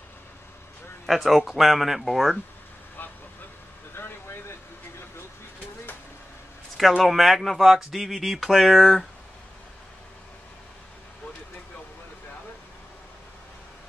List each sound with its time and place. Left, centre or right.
1.0 s speech: centre
3.0 s vehicle: left
3.9 s vehicle: left
7.0 s speech: centre